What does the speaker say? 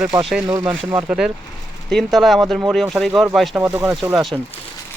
পাশেই নূর ম্যানশন মার্কেটের তিনতলায় আমাদের মরিয়ম শাড়িঘর, 22 নম্বর দোকানে চলে আসেন।